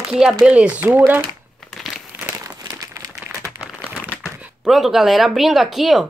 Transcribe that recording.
Aqui a belezura. Pronto, galera, abrindo aqui, ó.